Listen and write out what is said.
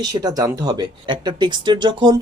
সেটা জানতে হবে। একটা টেক্সটের যখন